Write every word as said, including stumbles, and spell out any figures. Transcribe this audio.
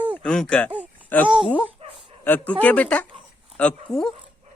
હું કા અકુ અકુ કે બેટા અકુ.